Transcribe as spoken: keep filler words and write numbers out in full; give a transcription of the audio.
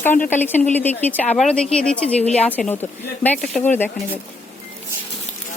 Counter কালেকশনগুলি দেখিয়েছি, আবারও দেখিয়ে দিচ্ছি যেগুলি আছে নতুন। বা একটা একটা করে দেখানি।